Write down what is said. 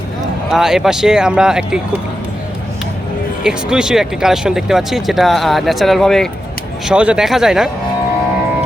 এপাশে আমরা একটি খুব এক্সক্লুসিভ একটি কালেকশন দেখতে পাচ্ছি, যেটা ন্যাচারালভাবে সহজে দেখা যায় না।